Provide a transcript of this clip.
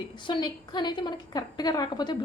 So neck అనేది మనకి కరెక్ట్గా రాకపోతే.